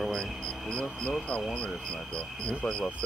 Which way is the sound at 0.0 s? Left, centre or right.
Centre.